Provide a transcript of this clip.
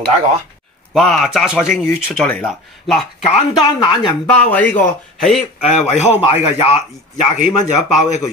同大家講啊！哇！榨菜蒸魚出咗嚟啦！嗱，簡單懶人包啊！呢個喺惠康買嘅，廿幾蚊就一包一個。